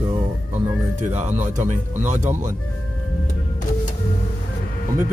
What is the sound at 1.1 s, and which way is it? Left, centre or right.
Speech, right.